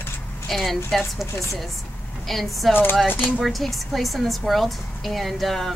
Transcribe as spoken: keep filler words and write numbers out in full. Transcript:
And that's what this is. And so uh, Gameboard takes place in this world, and um,